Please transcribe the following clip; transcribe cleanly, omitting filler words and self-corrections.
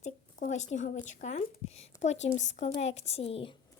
Такого сніговичка. Потім з колекції.